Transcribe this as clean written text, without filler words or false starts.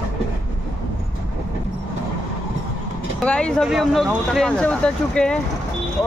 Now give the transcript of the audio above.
Guys अभी हम लोग ट्रेन से उतर चुके हैं।